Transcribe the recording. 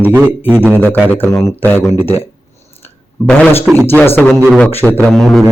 ಈ ದಿನದ ಕಾರ್ಯಕ್ರಮ ಮುಕ್ತಾಯಗೊಂಡಿದೆ. ಬಹಳಷ್ಟು ಇತಿಹಾಸ ಹೊಂದಿರುವ ಕ್ಷೇತ್ರ ಮೂಳೂರಿನ.